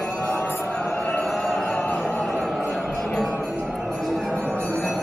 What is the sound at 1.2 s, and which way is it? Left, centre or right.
Music, centre.